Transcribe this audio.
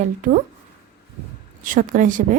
to শতকরা হিসেবে।